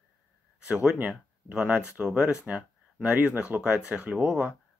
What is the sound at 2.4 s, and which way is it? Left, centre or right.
Speech, right.